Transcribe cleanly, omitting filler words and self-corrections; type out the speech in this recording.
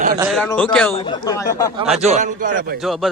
હું કેવું? આ જો જો.